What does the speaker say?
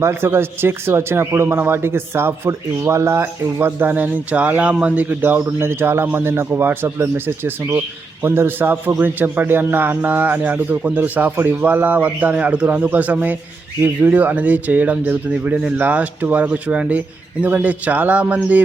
Birds యొక్క chicks వచ్చినప్పుడు మనం వాటికి సాఫ్ట్ ఫుడ్ ఇవ్వాలా ఇవ్వద్దా అని చాలామందికి డౌట్ ఉన్నది. చాలామంది నాకు వాట్సాప్లో మెసేజ్ చేస్తున్నారు. కొందరు సాఫ్ట్ ఫుడ్ గురించి చెప్పండి అన్న అన్న అని అడుగుతారు, కొందరు సాఫ్ట్ ఫుడ్ ఇవ్వాలా వద్దా అని అడుగుతారు. అందుకోసమే ఈ వీడియో అనేది చేయడం జరుగుతుంది. వీడియోని లాస్ట్ వరకు చూడండి, ఎందుకంటే చాలామంది.